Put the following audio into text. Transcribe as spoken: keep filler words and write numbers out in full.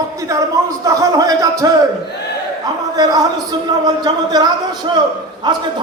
বক্তৃতার মঞ্চ দখল হয়ে যাচ্ছে। আমাদের আহলুস সুন্নাহ ওয়াল জামাতের আদর্শ আজকে।